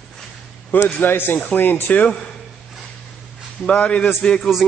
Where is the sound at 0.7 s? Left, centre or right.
Left.